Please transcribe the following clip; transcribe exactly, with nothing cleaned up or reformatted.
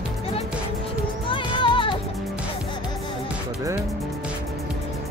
내가 지금 죽어요. 안 죽거든.